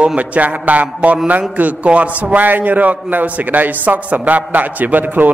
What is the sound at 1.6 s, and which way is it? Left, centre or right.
A man's voice, right.